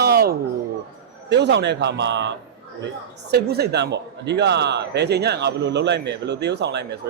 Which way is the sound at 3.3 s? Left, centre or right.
Right.